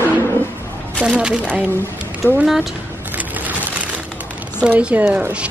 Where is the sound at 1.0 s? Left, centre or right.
Centre.